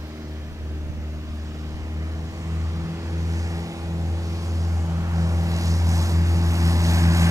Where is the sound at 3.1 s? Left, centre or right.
Right.